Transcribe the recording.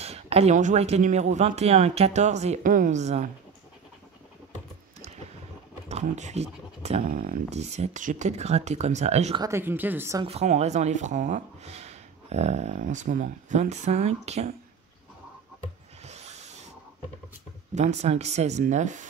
Allez, on joue avec les numéros 21, 14 et 11. 38, 17. Je vais peut-être gratter comme ça. Je gratte avec une pièce de 5 francs, on reste dans les francs, hein, en ce moment. 25, 25, 16, 9.